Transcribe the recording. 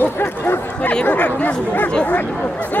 Смотри, я говорю, его можно было сделать неплохо.